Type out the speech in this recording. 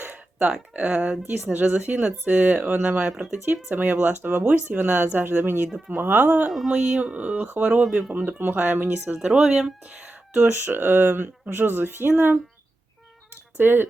Так, дійсно, Жозефіна, це вона має прототип, це моя власна бабуся, і вона завжди мені допомагала в моїй хворобі, допомагає мені зі здоров'ям. Тож Жозефіна — це.